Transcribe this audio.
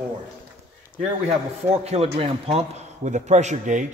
Here we have a 4 kilogram pump with a pressure gauge.